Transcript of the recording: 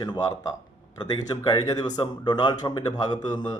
വാർത്ത. പ്രത്യേകിച്ചും കഴിഞ്ഞ ദിവസം ഡൊണാൾഡ് ട്രംപിന്റെ ഭാഗത്ത് നിന്ന്